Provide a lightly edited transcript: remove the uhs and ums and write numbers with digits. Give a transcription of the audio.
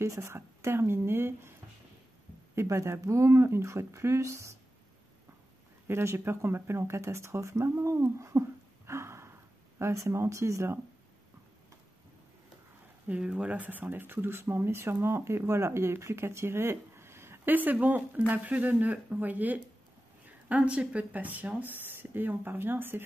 Ça sera terminé. Et badaboum, une fois de plus. Et là, j'ai peur qu'on m'appelle en catastrophe. Maman! Ah, c'est ma hantise, là. Et voilà, ça s'enlève tout doucement, mais sûrement. Et voilà, il n'y avait plus qu'à tirer. Et c'est bon, on n'a plus de nœuds, vous voyez. Un petit peu de patience et on parvient à ces